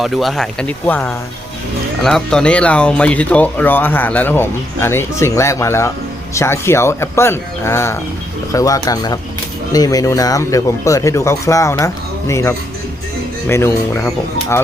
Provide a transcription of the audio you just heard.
รอดูอาหารกันดีกว่า เอาละครับตอนนี้เรามาอยู่ที่โต๊ะรออาหารแล้วนะผม อันนี้สิ่งแรกมาแล้ว ชาเขียวแอปเปิล เดี๋ยวค่อยว่ากันนะครับ นี่เมนูน้ำเดี๋ยวผมเปิดให้ดูคร่าวๆนะ นี่ครับ เมนูนะครับผมเอา